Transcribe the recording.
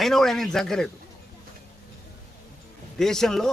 అయినా కూడా ఆయన జంకలేదు. దేశంలో.